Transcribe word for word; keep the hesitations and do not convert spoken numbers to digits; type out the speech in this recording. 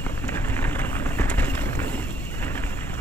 (no speech)